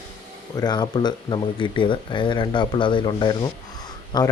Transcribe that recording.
ഒരു ആപ്പിൾ നമുക്ക് കിട്ടിയത്. അതായത് 2 ആപ്പിൾ അതിലുണ്ടായിരുന്നു. ആ ഒരു.